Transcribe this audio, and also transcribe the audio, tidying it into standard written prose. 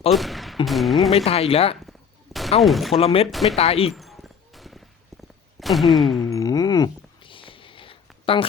ปึ๊บไม่ตายอีกแล้ว เอ้าคนละเม็ดไม่ตายอีก ตั้ง